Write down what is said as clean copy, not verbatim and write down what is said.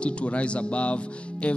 To rise above.